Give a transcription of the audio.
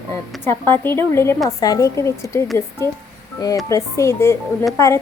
ചപ്പാത്തിയുടെ ഉള്ളിൽ മസാലയൊക്കെ വെച്ചിട്ട് ജസ്റ്റ് പ്രസ് ചെയ്ത് ഒന്ന്.